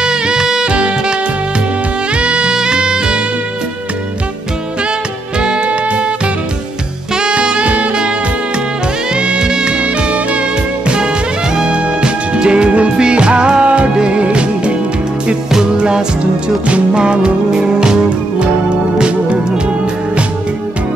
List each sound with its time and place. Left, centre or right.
0.0 s music: centre
0.7 s music: right
2.1 s music: right
5.4 s music: right
7.2 s music: right
9.1 s music: right
11.5 s music: right